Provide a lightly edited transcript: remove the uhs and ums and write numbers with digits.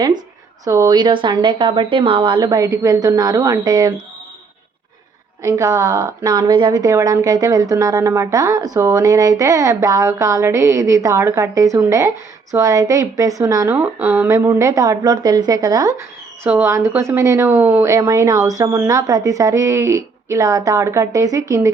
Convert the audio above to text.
Friends. So ఈరోజు Sunday కాబట్టి మా వాళ్ళు బయటికి వెళ్తున్నారు. అంటే ఇంకా నాన్ వెజ్ అవి తేవడానికి అయితే వెళ్తున్నారన్నమాట. సో నేనైతే బ్యాగ్ ఆల్రెడీ ఇది తాడు కట్టేసి ఉండే, సో అదైతే ఇప్పేస్తున్నాను. మేము ఉండే థర్డ్ ఫ్లోర్ తెలిసే కదా, సో అందుకోసమే నేను ఏమైనా అవసరం ఉన్నా ప్రతిసారి ఇలా తాడు కట్టేసి కిందికి.